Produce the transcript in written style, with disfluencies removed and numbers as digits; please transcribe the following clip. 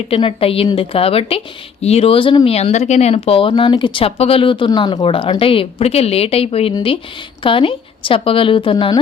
పెట్టినట్టు అయ్యింది. కాబట్టి ఈ రోజున మీ అందరికీ నేను పౌర్ణానికి చెప్పగలుగుతున్నాను కూడా. అంటే ఇప్పటికే లేట్ అయిపోయింది కానీ చెప్పగలుగుతున్నాను.